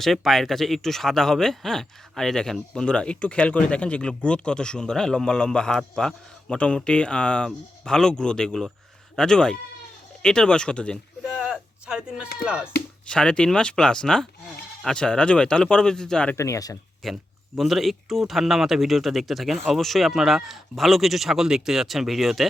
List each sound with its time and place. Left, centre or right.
0.0 s speech: centre
2.8 s speech: left
7.9 s speech: left
11.3 s a sound: right
11.9 s speech: right
13.1 s speech: left
17.0 s speech: centre
20.1 s speech: centre